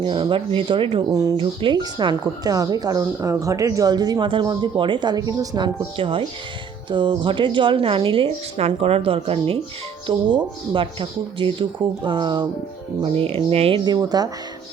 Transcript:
But ভেতরে ঢুকলেই স্নান করতে হবে, কারণ ঘটের জল যদি মাথার মধ্যে পড়ে তাহলে কিন্তু স্নান করতে হয়। তো ঘটের জল না নিলে স্নান করার দরকার নেই। তবুও বাট ঠাকুর যেহেতু খুব মানে ন্যায়ের দেবতা।